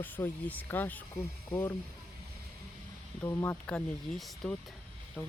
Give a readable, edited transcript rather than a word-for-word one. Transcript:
Що їсть кашку, корм. Долматка не їсть тут.